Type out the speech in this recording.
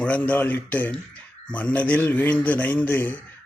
முழந்தாளிட்டு மண்ணதில் வீழ்ந்து நைந்து.